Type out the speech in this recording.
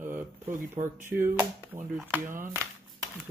Poke Park 2, Wonders Beyond.